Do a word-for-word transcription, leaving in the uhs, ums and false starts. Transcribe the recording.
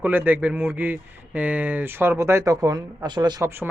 করলে দেখবেন মুরগি সর্বদাই তখন আসলে সব সময়।